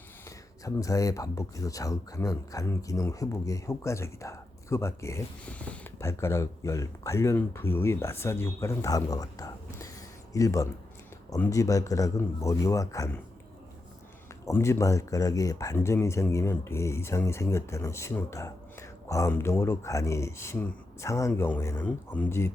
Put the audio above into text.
3, 4회 반복해서 자극하면 간 기능 회복에 효과적이다. 그 밖에 발가락 열 관련 부위의 마사지 효과는 다음과 같다. 1번 엄지발가락은 머리와 간. 엄지발가락에 반점이 생기면 뇌에 이상이 생겼다는 신호다. 과음등으로 간이 상한 경우에는 엄지